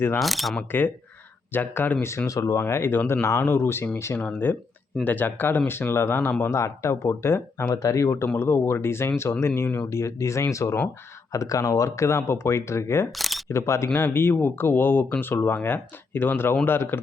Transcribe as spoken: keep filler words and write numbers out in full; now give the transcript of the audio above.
இதுதான் நமக்கு ஜக்கார்டு மிஷின்னு சொல்லுவாங்க. இது வந்து நானூறு ஊசி மிஷின் வந்து. இந்த ஜக்கார்டு மிஷினில் தான் நம்ம வந்து அட்டை போட்டு நம்ம தறி ஓட்டும் பொழுது ஒவ்வொரு டிசைன்ஸ் வந்து new new D designs வரும். அதுக்கான ஒர்க்கு தான் இப்போ போயிட்டுருக்கு. இது பார்த்திங்கன்னா வி ஊக்கு ஓ ஊக்குன்னு சொல்லுவாங்க. இது வந்து ரவுண்டாக இருக்கிறது.